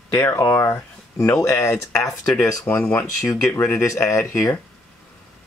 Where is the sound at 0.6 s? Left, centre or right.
Left.